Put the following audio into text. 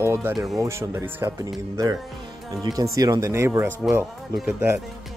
All that erosion that is happening in there. And you can see it on the neighbor as well. Look at that.